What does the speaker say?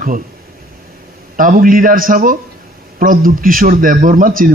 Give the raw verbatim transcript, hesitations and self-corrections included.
Tabuk leader sabo Pradyut Kishore Debbarma chini.